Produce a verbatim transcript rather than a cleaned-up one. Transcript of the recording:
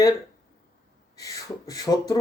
শত্রু।